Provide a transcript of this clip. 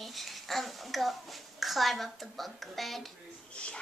Go climb up the bunk bed.